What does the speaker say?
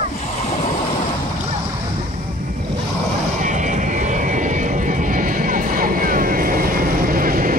(no speech)